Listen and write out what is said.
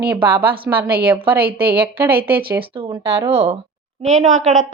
బాబా స్మరణ ఎవరైతే ఎక్కడైతే చేస్తూ ఉంటారో నేను అక్కడ.